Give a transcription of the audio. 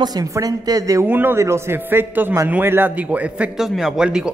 Enfrente de uno de los efectos Manuela, digo, efectos mi abuela, digo,